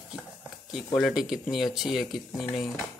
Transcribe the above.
की क्वालिटी कितनी अच्छी है कितनी नहीं।